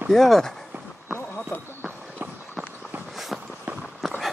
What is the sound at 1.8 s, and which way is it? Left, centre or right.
Run, right.